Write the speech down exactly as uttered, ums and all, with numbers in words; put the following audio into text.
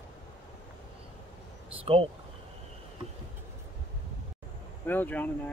Let's go. Well, John and I.